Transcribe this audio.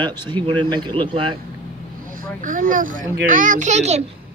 Up, so he wanted to make it look like I know. When Gary was I'll kick him.